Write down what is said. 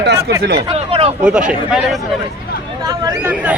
Touch করছিল। ওই পাশে।